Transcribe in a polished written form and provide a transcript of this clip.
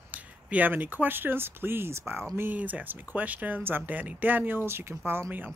If you have any questions, please, by all means, ask me questions. I'm Dani Daniels. You can follow me on